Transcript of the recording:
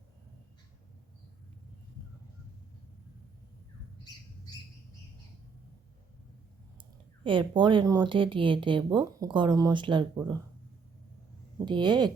এরপর এর মধ্যে দিয়ে দেব গরম মশলার গুঁড়ো। দিয়ে।